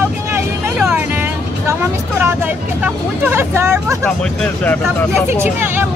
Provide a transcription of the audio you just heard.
Alguém aí melhor, né? Dá uma misturada aí, porque tá muito reserva. Tá muito reserva, tá E esse time é